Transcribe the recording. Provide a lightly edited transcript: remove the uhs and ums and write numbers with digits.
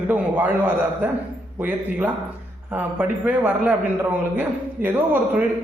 உங்கள் வாழ்வாதாரத்தை உயர்த்திக்கலாம். படிப்பே வரல அப்படின்றவங்களுக்கு ஏதோ ஒரு தொழில்.